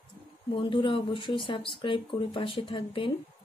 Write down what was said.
বন্ধুরা অবশ্যই সাবস্ক্রাইব করে পাশে থাকবেন।